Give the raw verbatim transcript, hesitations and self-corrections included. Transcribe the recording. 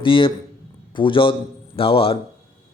দিয়ে পুজো দেওয়ার।